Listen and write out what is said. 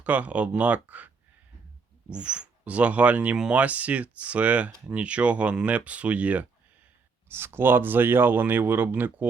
Однак в загальній масі це нічого не псує. Склад заявлений виробником.